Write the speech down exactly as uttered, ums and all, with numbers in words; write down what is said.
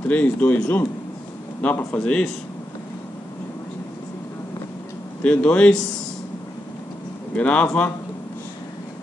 três, dois, um. Dá para fazer isso? T dois grava.